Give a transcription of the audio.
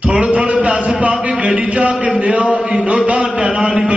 تھوڑے تھوڑے پیسے پا کے گڈی چا گھننے آں، ہینو 10 ٹائراں آلی۔